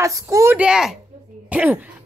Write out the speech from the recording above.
School there.